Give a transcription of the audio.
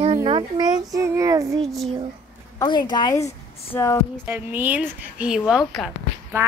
You're not making a video. Okay, guys, so it means he woke up. Bye.